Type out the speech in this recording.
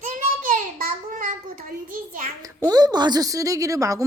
쓰레기를 마구마구 던지지 않기. 오, 맞아. 쓰레기를 마구.